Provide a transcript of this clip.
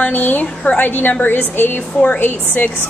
Her ID number is A486.